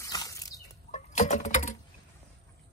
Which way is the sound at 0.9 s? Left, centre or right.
Left.